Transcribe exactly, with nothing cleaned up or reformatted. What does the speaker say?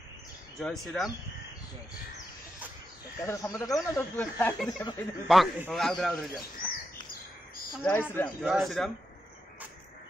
ଜୟ ଶ୍ରୀରାମ। ଏକାଥରେ ସମସ୍ତେ କହିବ ନା? ଆଉଥରେ ଆଉଥରେ। ଜୟ ଶ୍ରୀରାମ। ଜୟ ଶ୍ରୀରାମ।